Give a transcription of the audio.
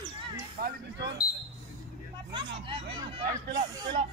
Bare lige blive stående. Ja, vi spiller, vi spiller.